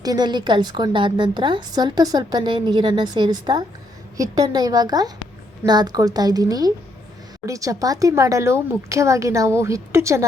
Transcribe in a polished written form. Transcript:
ಹಿಟ್ಟಿನಲ್ಲಿ ಕಲಿಸ್ಕೊಂಡಾದ ನಂತರ ಸ್ವಲ್ಪ ಸ್ವಲ್ಪನೇ ನೀರನ್ನು ಸೇರಿಸ್ತಾ ಹಿಟ್ಟನ್ನು ಇವಾಗ ನಾದ್ಕೊಳ್ತಾ ಇದ್ದೀನಿ. ನೋಡಿ, ಚಪಾತಿ ಮಾಡಲು ಮುಖ್ಯವಾಗಿ ನಾವು ಹಿಟ್ಟು ಚೆನ್ನಾಗಿ.